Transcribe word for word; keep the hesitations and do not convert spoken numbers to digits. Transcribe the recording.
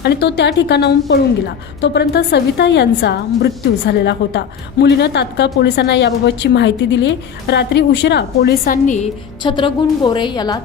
आणि तो त्या ठिकाणाहून पळून गेला. तोपर्यंत सविता यांचा मृत्यू झालेला होता. मुलीनं तात्काळ पोलिसांना याबाबतची माहिती दिली. रात्री उशिरा पोलिसांनी छत्रगुण गोरे याला.